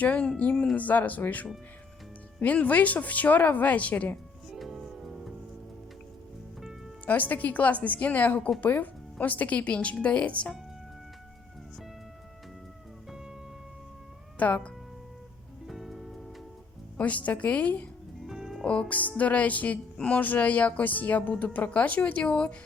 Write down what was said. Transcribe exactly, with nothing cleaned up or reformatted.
Що він іменно зараз вийшов? Він вийшов вчора ввечері. Ось такий класний скін, я його купив. Ось такий пінчик дається. Так. Ось такий. Окс, до речі, може, якось я буду прокачувати його.